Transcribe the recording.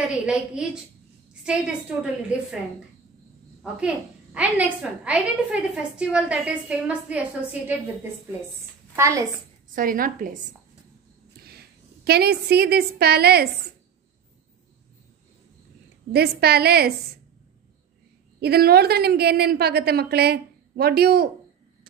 Like each state is totally different. Okay, and next one, identify the festival that is famously associated with this place. Palace, sorry, not place. Can you see this palace? This palace. ಇದನ್ನ ನೋಡಿದ್ರೆ ನಿಮ್ಗೆ ಏನು ನೆನಪಾಗುತ್ತೆ ಮಕ್ಕಳೇ? What you